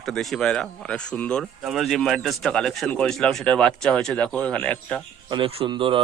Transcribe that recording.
একটা দেশি পায়রা, অনেক সুন্দর। আমরা যে ম্যাড্রাসটা কালেকশন করেছিলাম সেটার বাচ্চা হয়েছে, দেখো এখানে একটা, অনেক সুন্দর।